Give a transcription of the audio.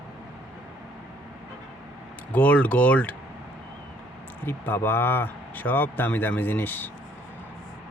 Gold, gold. আরে বাবা, সব দামি দামি জিনিস।